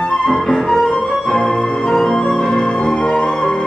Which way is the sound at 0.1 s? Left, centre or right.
Centre.